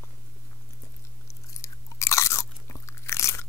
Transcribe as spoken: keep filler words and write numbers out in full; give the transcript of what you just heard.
(no speech)